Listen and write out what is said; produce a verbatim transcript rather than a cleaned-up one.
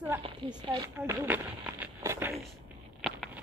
Slap his head. Please.